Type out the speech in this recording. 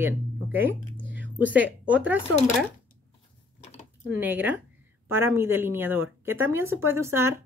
Bien, ¿ok? Usé otra sombra negra para mi delineador, que también se puede usar.